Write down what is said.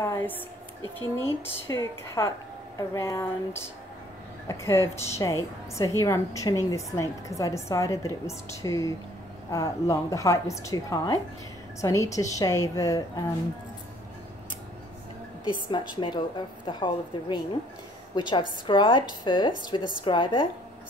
Guys, if you need to cut around a curved shape, so here I'm trimming this length because I decided that it was too long, the height was too high, so I need to shave this much metal of the whole of the ring, which I've scribed first with a scriber.